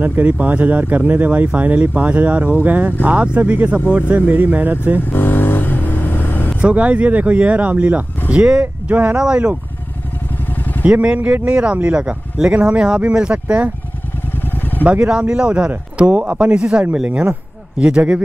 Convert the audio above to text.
मेहनत करी, 5000 करने थे भाई, फाइनली 5000 हो गए हैं आप सभी के सपोर्ट से, मेरी मेहनत से। सो गाइज ये देखो, ये है रामलीला। ये जो है ना भाई लोग, ये मेन गेट नहीं है रामलीला का, लेकिन हम यहाँ भी मिल सकते हैं। बाकी रामलीला उधर है, तो अपन इसी साइड मिलेंगे, है ना। ये जगह भी।